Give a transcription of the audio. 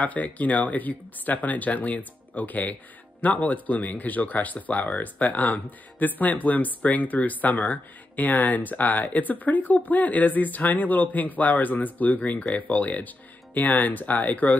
You know, if you step on it gently, it's okay. Not while it's blooming, because you'll crush the flowers, but this plant blooms spring through summer, and it's a pretty cool plant. It has these tiny little pink flowers on this blue, green, gray foliage, and it grows.